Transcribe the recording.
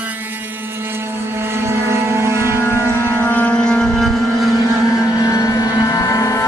(no speech)